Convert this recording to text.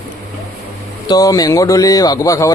તો મેંગો ડોલી વાઘુબા ખબર.